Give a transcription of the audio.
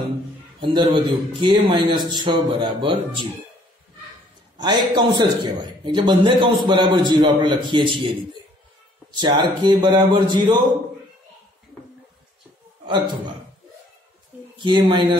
અંદર વધ્યું કે માઇનસ 6 બરાબર 0. આ એક કૌંસ જ કહેવાય, એટલે બંને કૌંસ બરાબર 0 આપણે લખીએ છીએ એ રીતે. 4 કે બરાબર 0 અથવા કે માઇનસ.